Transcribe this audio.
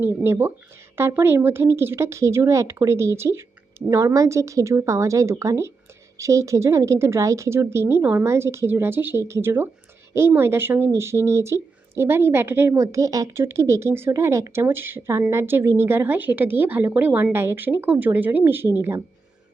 নেব। তারপর এর মধ্যে আমি কিছুটা খেজুরও অ্যাড করে দিয়েছি। নর্মাল যে খেজুর পাওয়া যায় দোকানে সেই খেজুর, আমি কিন্তু ড্রাই খেজুর দিইনি, নর্মাল যে খেজুর আছে সেই খেজুরও এই ময়দার সঙ্গে মিশিয়ে নিয়েছি। এবার এই ব্যাটারের মধ্যে এক চুটকি বেকিং সোডা আর এক চামচ রান্নার যে ভিনিগার হয় সেটা দিয়ে ভালো করে ওয়ান ডাইরেকশনে খুব জোরে জোরে মিশিয়ে নিলাম।